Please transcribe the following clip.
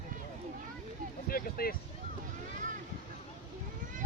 Васильок, остаєшся.